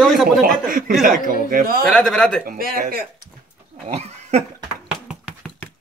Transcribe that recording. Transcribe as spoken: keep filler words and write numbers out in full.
Como que... Espérate, espérate. Como que...